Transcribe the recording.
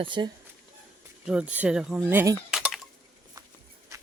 আছে, রোদ সেরকম নেই।